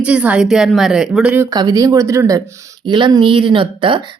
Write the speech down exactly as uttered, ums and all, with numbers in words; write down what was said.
സാഹിത്യകാരന്മാർ ഇവിടെ ഒരു കവിതയും കൊടുത്തിട്ടുണ്ട്. ഇളം നീരിനൊത്ത.